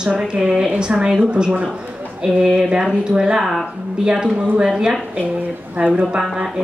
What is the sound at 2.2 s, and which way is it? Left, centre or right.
A woman's voice, centre.